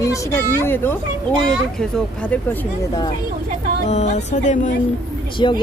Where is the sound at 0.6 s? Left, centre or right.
Left.